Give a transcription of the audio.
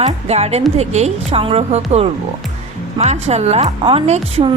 Garden থেকেই সংগ্রহ করব। মাশাআল্লাহ, অনেক সুন্দর।